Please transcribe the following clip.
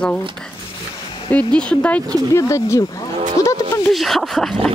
Зовут. Иди сюда, и тебе дадим. Куда ты побежала?